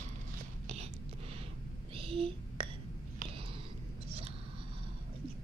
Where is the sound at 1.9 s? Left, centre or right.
Right.